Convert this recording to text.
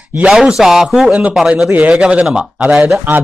യൗസാഹു എന്ന് പറയുന്നത് ഏകവചനമാണ്, അതായത്.